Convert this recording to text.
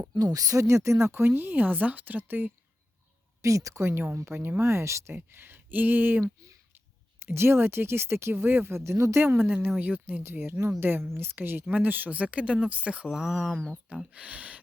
Ну, сьогодні ти на коні, а завтра ти під конем, понімаєш ти? І делать якісь такі виводи. Ну, де в мене неуютний двір? Ну, де мені скажіть, в мене що, закидано все хламом там?